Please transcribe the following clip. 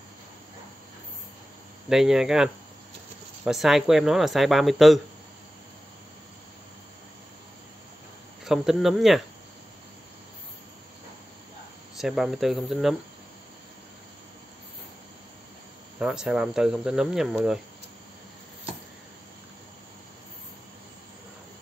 Đây nha các anh. Và size của em nó là size 34. Không tính núm nha. Size 34 không tính núm. Đó, size 34 không tính núm nha mọi người.